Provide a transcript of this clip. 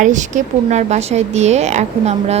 আরিশকে পূর্ণার বাসায় দিয়ে এখন আমরা